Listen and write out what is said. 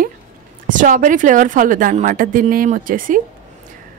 Strawberry flavour falooda అనమాట దీని name వచ్చేసి.